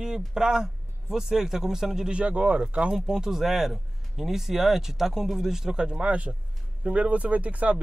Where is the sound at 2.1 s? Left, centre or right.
Right.